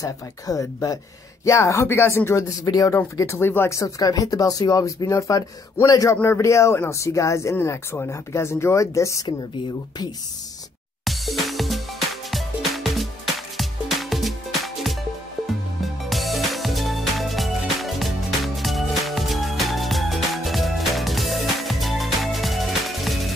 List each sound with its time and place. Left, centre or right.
0.0 s speech: left
2.6 s speech: left
3.2 s speech: left
3.8 s speech: left
11.1 s music: centre